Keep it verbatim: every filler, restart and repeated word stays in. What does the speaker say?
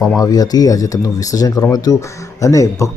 આવી હતી. આજે તેમનું વિસર્જન કરવામાં આવ્યું હતું અને ભક્તો.